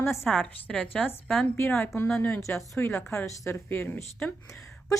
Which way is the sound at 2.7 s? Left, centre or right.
Left.